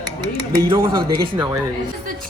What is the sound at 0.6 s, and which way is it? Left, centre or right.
A woman's voice, centre.